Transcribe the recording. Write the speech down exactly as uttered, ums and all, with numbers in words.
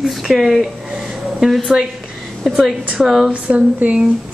Great. And it's like, it's like twelve something.